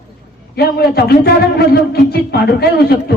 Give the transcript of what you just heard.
यामुळे चॉकलेटचा रंग बदलून किंचित पांढुरकाही होऊ शकतो.